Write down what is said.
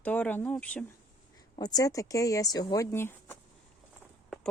Тора. Ну, в общем, оце таке я сьогодні.